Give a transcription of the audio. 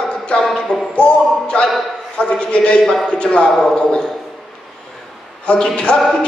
Ki kam kiba bun jait ha ka jingïadei bad ka jylla baroh kawei. Ha ki khap ki.